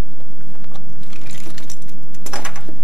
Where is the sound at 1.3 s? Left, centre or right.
Centre.